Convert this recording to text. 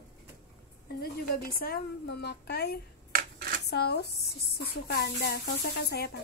Anda juga bisa memakai saus sesuka Anda. Saus akan saya pakai.